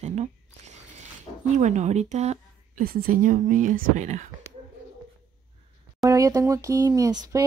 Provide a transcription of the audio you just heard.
¿No? Y bueno, ahorita les enseño mi esfera. Bueno, ya tengo aquí mi esfera.